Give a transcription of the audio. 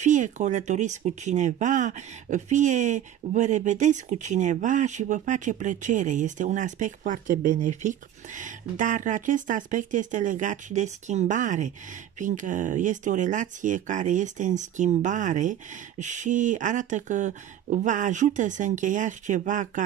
Fie călătoriți cu cineva, fie vă revedeți cu cineva și vă face plăcere. Este un aspect foarte benefic, dar acest aspect este legat și de schimbare, fiindcă este o relație care este în schimbare și arată că vă ajută să încheiați ceva.